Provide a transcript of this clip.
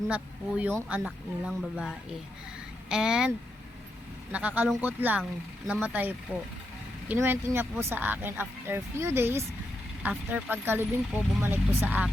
Po yung anak nilang babae. And nakakalungkot lang, namatay po. Kinuwento niya po sa akin after few days, after pagkalibing po, bumalik po sa akin.